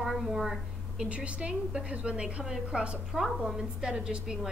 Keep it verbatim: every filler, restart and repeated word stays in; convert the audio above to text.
Far more interesting because when they come across a problem, instead of just being like,